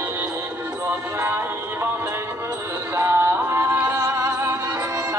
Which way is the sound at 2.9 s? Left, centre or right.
Right.